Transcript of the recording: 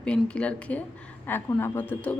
Pain killer খেয়ে এখন আপাতত।